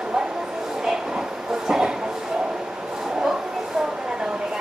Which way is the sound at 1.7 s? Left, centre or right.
Centre.